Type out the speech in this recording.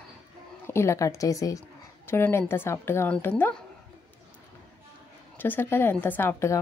ఇలా కట్ చేసి చూడండి ఎంత సాఫ్ట్గా ఉంటుందో. చూసారు కదా ఎంత సాఫ్ట్గా.